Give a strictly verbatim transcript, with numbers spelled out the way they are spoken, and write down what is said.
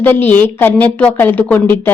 ವರ್ಷದಲ್ಲಿಯೇ ಕನ್ಯತ್ವ ಕಳೆದುಕೊಂಡಿದ್ದರು.